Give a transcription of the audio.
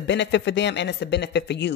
Benefit for them and it's a benefit for you.